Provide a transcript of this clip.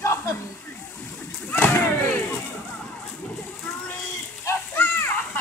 Three. Three.